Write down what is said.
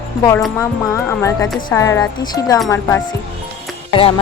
বড় মা, মা আমার কাছে সারা রাতই ছিল আমার পাশে। আর আমার।